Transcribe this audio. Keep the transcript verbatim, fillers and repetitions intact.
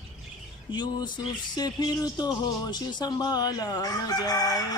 यूसुफ से फिर तो होश संभाला न जाए।